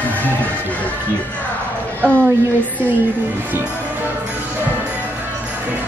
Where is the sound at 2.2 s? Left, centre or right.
Right.